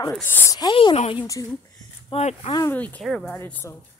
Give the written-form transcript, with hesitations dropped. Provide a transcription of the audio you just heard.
Saying on YouTube, but I don't really care about it, so.